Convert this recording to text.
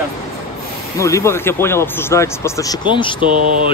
Ну, либо, как я понял, обсуждать с поставщиком, что